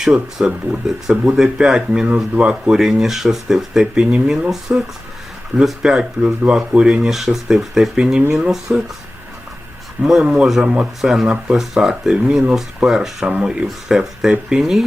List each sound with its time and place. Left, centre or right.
0.0 s speech: centre
10.2 s speech: centre